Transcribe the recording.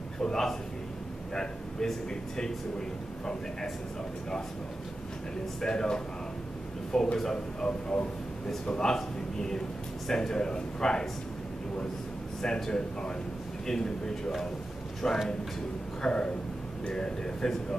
Philosophy that basically takes away from the essence of the gospel. And instead of the focus of this philosophy being centered on Christ, it was centered on the individual trying to curb their physical.